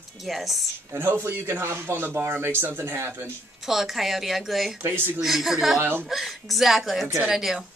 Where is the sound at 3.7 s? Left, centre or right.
Centre.